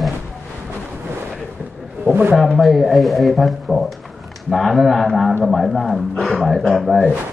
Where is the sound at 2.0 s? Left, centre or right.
Right.